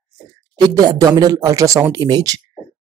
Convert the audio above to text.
Take the abdominal ultrasound image.